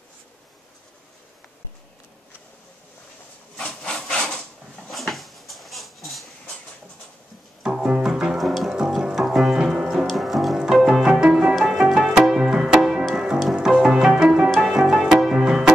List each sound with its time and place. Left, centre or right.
3.5 s wood: left
3.9 s a sound: centre
7.6 s music: centre
8.4 s music: centre
15.4 s music: centre